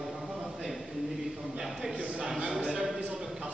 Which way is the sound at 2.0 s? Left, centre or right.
Right.